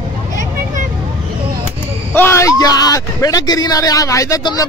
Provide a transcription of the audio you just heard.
ओ यार बेटा गिरी ना रे यार भाई साहब तुमने।